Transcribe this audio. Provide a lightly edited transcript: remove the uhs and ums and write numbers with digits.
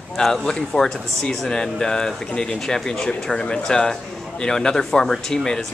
Looking forward to the season and the Canadian Championship tournament. You know, another former teammate is